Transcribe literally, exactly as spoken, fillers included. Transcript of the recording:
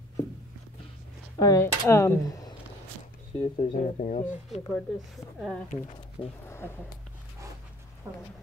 All right. Um. See if there's anything else. Here, here, record this. Uh, Yeah, yeah. Okay. Hold on.